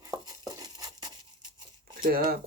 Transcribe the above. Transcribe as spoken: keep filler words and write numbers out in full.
그래야.